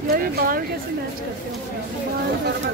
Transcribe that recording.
यार ये बाल कैसे मैच करते हो? बाल।